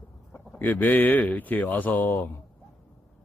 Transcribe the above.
이게 매일 이렇게 와서.